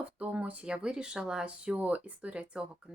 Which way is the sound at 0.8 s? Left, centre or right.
Centre.